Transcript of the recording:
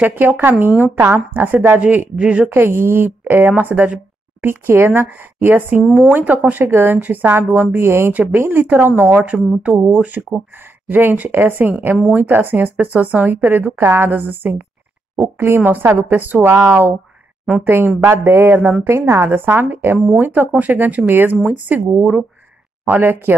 Aqui é o caminho, tá? A cidade de Juquehy é uma cidade pequena e, assim, muito aconchegante, sabe? O ambiente é bem litoral norte, muito rústico. Gente, é assim, é muito assim, as pessoas são hiper educadas, assim, o clima, sabe? O pessoal, não tem baderna, não tem nada, sabe? É muito aconchegante mesmo, muito seguro. Olha aqui.